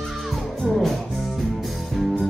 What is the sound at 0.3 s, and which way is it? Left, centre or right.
Music, centre.